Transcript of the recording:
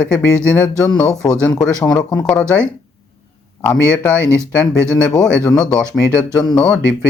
থেকে 20 দিনের জন্য ফ্রোজেন করে সংরক্ষণ করা যায়। আমি এটা ইনস্ট্যান্ট ভেজে নেব, এজন্য 10 মিনিটের জন্য ডিপ।